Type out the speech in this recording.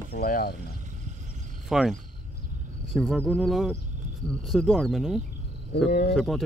La iarnă. Fain. Și în vagonul ăla se doarme, nu? Se poate.